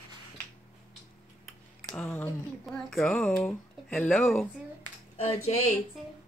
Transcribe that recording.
Go. Hello. Jay.